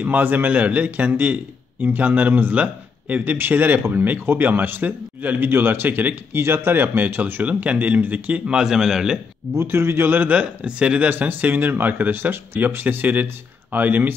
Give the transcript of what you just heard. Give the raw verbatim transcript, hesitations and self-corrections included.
Malzemelerle, kendi imkanlarımızla evde bir şeyler yapabilmek, hobi amaçlı güzel videolar çekerek icatlar yapmaya çalışıyordum kendi elimizdeki malzemelerle. Bu tür videoları da seyrederseniz sevinirim arkadaşlar. Yap İşlet Seyret ailemiz.